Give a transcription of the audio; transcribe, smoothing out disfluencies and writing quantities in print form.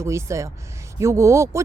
있어요. 요거 꽃.